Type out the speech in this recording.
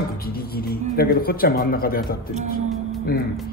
ギリギリだけど、こっちは真ん中で当たってるでしょ。うん。